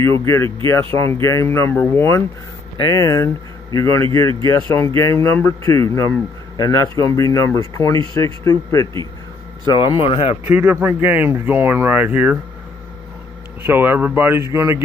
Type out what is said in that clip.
You'll get a guess on game number 1, and you're going to get a guess on game number 2, and that's going to be numbers 26 through 50. So I'm going to have two different games going right here. So everybody's going to